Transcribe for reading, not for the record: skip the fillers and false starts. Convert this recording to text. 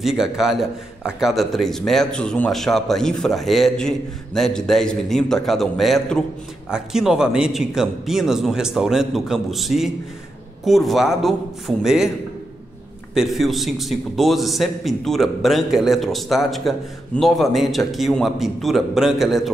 Viga calha a cada 3 metros, uma chapa infrared, né, de 10 milímetros a cada 1 metro. Aqui novamente em Campinas, no restaurante no Cambuci, curvado, fumê, perfil 5512, sempre pintura branca eletrostática. Novamente aqui uma pintura branca eletrostática.